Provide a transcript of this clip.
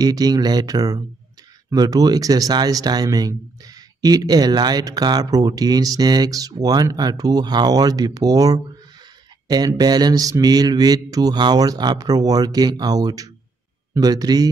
Eating later. Number 2. Exercise timing. Eat a light carb protein snacks 1 or 2 hours before and balanced meal with 2 hours after working out. Number 3.